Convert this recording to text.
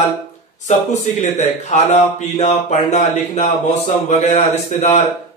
सब कुछ सीख लेता है, खाना पीना, पढ़ना लिखना, मौसम वगैरह, रिश्तेदार।